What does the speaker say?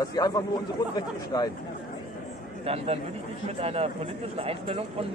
Dass sie einfach nur unsere Grundrechte beschneiden. Dann würde ich dich mit einer politischen Einstellung von